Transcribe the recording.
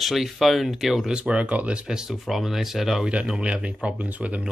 Actually phoned Gildir's, where I got this pistol from, and they said, oh, we don't normally have any problems with them.